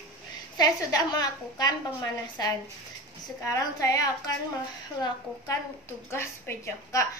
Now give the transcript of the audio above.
Saya sudah melakukan pemanasan. Sekarang saya akan melakukan tugas PJOK.